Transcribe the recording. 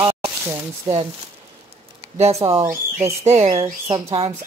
options, then that's all that's there. Sometimes